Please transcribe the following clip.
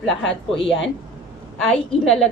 Lahat po iyan ay ilalagay.